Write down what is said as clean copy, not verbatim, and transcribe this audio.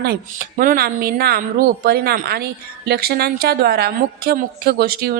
नाही. म्हणून आम्ही नाम, रूप, परिणाम आणि लक्षणांच्याद्वारा मुख्य मुख्य गोष्टी.